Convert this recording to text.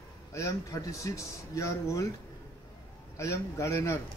I am 36-year-old. I am gardener.